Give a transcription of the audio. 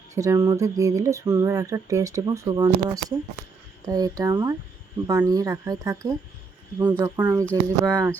সেটার মধ্যে দিয়ে দিলে সুন্দর একটা টেস্ট এবং সুগন্ধ আসে। তাই এটা আমার বানিয়ে রাখাই থাকে এবং যখন আমি জেলি বা।